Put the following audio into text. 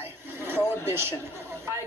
Prohibition. I